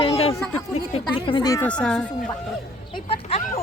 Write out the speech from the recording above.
Ayan guys, picnic picnic kami dito sa Ay, pat ako.